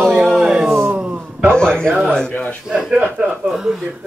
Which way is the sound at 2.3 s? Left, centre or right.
Left.